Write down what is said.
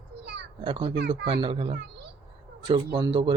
এখন কিন্তু ফাইনাল খেলা, চোখ বন্ধ করে।